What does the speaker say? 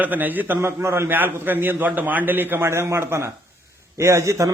ಹೇಳ್ತಾನೆ ಅಜಿತ್ ಹನುಮಕ್ಕನವ್ರು ಅಲ್ಲಿ ಮ್ಯಾಲ ಕುತ್ಕೊಂಡು ನೀನ್ ದೊಡ್ಡ ಮಾಂಡಲಿಕ ಮಾಡಿದಂಗ ಮಾಡ್ತಾನ. ಏ ಅಜಿತ್.